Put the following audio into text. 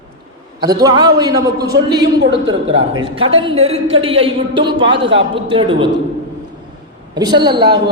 அந்த துஆவை நமக்கு சொல்லியும் கொடுத்திருக்கிறார்கள். கடன் நெருக்கடியை விட்டும் பாதுகாப்பு தேடுவது. நபி ஸல்லல்லாஹு